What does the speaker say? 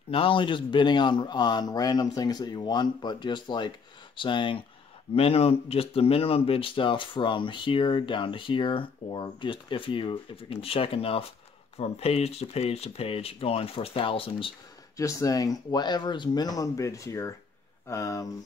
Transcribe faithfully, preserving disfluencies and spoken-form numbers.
Not only just bidding on, on random things that you want, but just like saying minimum, just the minimum bid stuff from here down to here, or just if you if you can check enough from page to page to page, going for thousands, just saying whatever is minimum bid here, um,